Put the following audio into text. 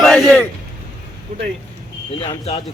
पाहिजे. कुठे? म्हणजे आमचा.